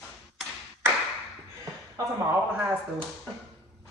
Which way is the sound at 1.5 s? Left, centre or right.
Right.